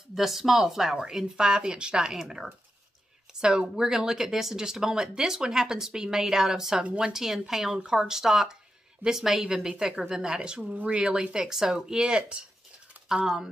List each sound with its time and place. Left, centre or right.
0.1 s speech: centre